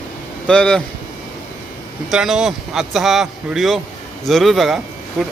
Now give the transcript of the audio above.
तर मित्रांनो, आजचा हा व्हिडिओ जरूर बघा.